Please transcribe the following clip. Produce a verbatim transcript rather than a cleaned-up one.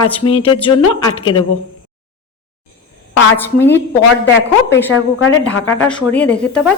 পাঁচ মিনিটের জন্য আটকে দেবো। পাঁচ মিনিট পর দেখো, প্রেশার কুকারের ঢাকাটা সরিয়ে দেখে তো।